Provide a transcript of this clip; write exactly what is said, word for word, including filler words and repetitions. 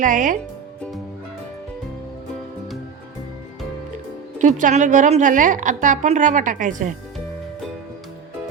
आहे. तूप चांगलं गरम झालं आहे. आता आपण रवा टाकायचा आहे.